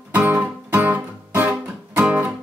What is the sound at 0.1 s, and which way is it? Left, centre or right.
Music, right.